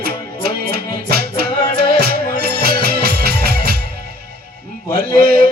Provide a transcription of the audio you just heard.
કોઈને ઝઘડે મળી ભલે.